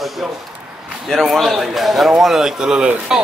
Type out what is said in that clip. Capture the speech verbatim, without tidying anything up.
They don't want it like that. I don't want it like that. Look, look.